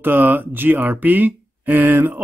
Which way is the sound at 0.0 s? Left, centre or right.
Right.